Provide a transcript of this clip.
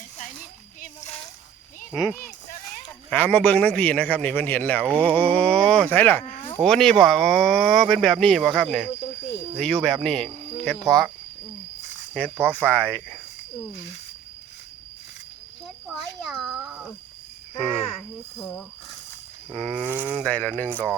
หืม หามาเบิ่งทั้งพี่นะครับ นี่เพิ่นเห็นแล้ว โอ้ใช่ล่ะ โอ้นี่บ่อ๋อเป็นแบบนี้บ่ครับเนี่ย อยู่จังสี่ สิอยู่แบบนี้เห็ดเพาะ เห็ดเพาะฝ่าย เฮ็ดพอหยอ ค่ะเฮ็ดโถ ได้ละหนึ่งดอก